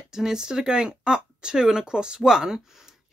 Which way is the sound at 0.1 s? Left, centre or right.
Centre.